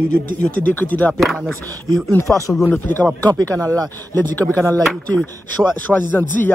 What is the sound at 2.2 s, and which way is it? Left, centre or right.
Speech, left.